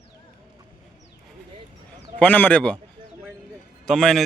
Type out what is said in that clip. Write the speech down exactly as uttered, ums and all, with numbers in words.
Phone number చెప్పు. తొంభై ఎనిమిది.